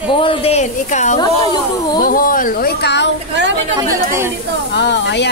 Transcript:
Bohol din. Ikaw? Bohol. O ikaw? Marami kami Cavite. dito. Oh, ayan.